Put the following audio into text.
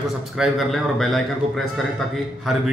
को सब्सक्राइब कर लें और बेल आइकन को प्रेस करें ताकि हर।